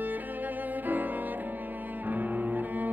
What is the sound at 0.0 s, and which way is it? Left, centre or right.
Music, right.